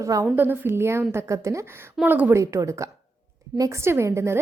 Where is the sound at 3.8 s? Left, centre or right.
Right.